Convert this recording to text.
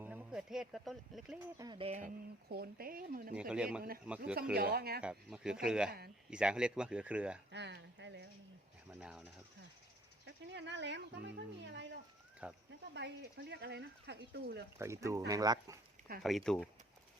แล้วมะเขือเทศก็ต้นเล็กๆอ่ะแดงโคนเต็มมือนะ นี่เขาเรียกมะเขือเครือ ลูกซำยอไง ครับมะเขือเครือ อีสานเขาเรียกมะเขือเครือ ใช่แล้วนั่นน่ะ มะนาวนะครับ แล้วทีเนี้ยหน้าแล้งมันก็ไม่ค่อยมีอะไรหรอก ครับ แล้วก็ใบเขาเรียกอะไรนะผักอีตูเหรอ ผักอีตูแมงลัก ค่ะ ผักอีตู